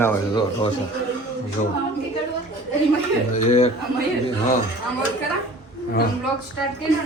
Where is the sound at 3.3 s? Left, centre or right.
Centre.